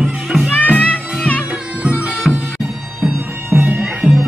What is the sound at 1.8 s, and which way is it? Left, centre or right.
Music, right.